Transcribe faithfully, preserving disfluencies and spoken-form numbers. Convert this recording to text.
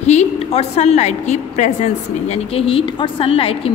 Heat और sunlight की presence में, यानी कि हीट और सनलाइट की।